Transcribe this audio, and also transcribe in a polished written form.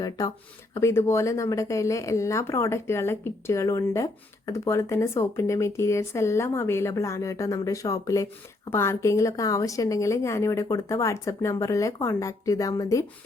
കേട്ടോ. അപ്പോൾ ഇതുപോലെ നമ്മുടെ കയ്യിൽ എല്ലാ പ്രോഡക്റ്റുകളുടെ കിറ്റുകളും ഉണ്ട്. അതുപോലെ തന്നെ സോപ്പിന്റെ മെറ്റീരിയൽസ് എല്ലാം അവൈലബിൾ ആണ് കേട്ടോ നമ്മുടെ ഷോപ്പിൽ. അപ്പോൾ ആർക്കെങ്കിലുമൊക്കെ ആവശ്യമുണ്ടെങ്കിൽ ഞാനിവിടെ കൊടുത്ത വാട്സപ്പ് നമ്പറിൽ കോൺടാക്ട് ചെയ്താൽ മതി.